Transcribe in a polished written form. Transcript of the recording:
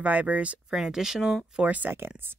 Survivors for an additional 4 seconds.